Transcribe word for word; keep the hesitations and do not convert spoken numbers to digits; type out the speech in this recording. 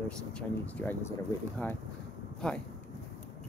There's some Chinese dragons that are waving hi. Hi.